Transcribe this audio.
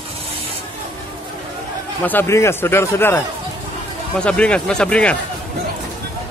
Masa beringas, saudara-saudara. Masa beringas, masa beringas.